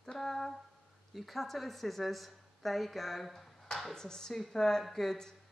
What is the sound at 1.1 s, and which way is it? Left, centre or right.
A woman's voice, centre.